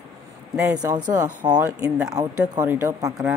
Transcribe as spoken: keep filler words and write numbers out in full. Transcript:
There is also a hall in the outer corridor.